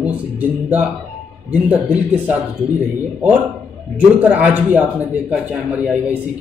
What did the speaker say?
से जिंदा जिंदा दिल के साथ जुड़ी रही है और जुड़कर आज भी आपने देखा, चाहे हमारी IYC।